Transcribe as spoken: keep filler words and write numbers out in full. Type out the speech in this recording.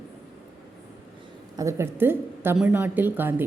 அதற்கடுத்து தமிழ்நாட்டில் காந்தி.